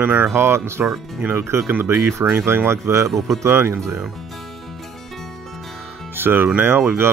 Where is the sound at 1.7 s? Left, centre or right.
Right.